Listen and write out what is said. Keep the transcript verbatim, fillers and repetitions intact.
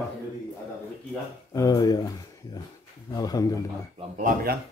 Jadi ada rezeki kan. Oh ya, ya. Alhamdulillah. Pelan-pelan kan.